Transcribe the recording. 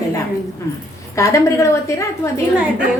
ಎಲ್ಲ. ಕಾದಂಬರಿಗಳು ಓದ್ತೀರಾ ಅಥವಾ? ಇಲ್ಲ.